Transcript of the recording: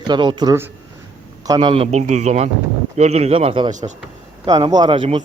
Oturur. Kanalını bulduğu zaman gördünüz değil mi arkadaşlar? Yani bu aracımız.